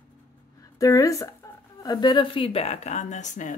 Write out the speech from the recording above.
There is a bit of feedback on this knit.